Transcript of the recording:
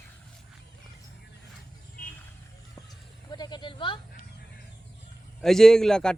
গোটা কেটে নেবো। এই যে এগুলা কাট।